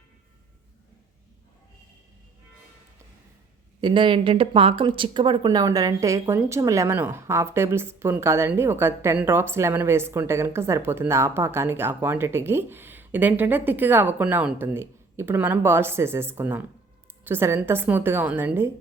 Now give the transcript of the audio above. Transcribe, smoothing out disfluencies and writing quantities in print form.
దీనిలో ఏంటంటే పాకం చిక్కబడకుండా ఉండాలంటే కొంచెం lemon, half table spoon కాదండి, ఒక 10 డ్రాప్స్ లెమన్ వేసుకుంటే కనుక సరిపోతుంది ఆ పాకానికి, ఆ క్వాంటిటీకి. ఇదేంటంటే తిక్కుగా అవ్వకుండా ఉంటుంది. ఇప్పుడు మనం బాల్స్ చేసేసుకుందాం. చూసారు ఎంత స్మూత్గా ఉందండి.